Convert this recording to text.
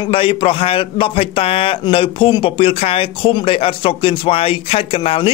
ដីប្រហែល10ហិកតានៅភូមិពពាលខែឃុំដីឥដ្ឋស្រុកគៀនស្វាយខេត្តកណ្ដាល។